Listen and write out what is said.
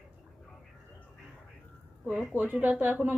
কচুটা তো এখনো।